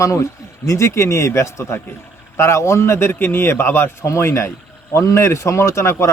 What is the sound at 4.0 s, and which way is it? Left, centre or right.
A man's voice, left.